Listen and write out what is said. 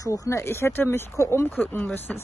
Ne? Ich hätte mich umgucken müssen.